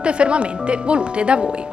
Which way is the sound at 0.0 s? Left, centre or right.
Right.